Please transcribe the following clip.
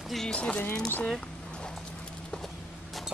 Did you see the hinge there?